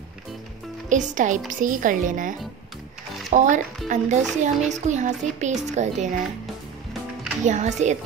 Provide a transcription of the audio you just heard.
इस टाइप से ही कर लेना है और अंदर से हमें इसको यहाँ से पेस्ट कर देना है। यहाँ से।